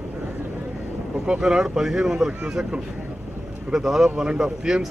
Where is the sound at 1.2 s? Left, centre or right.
Centre.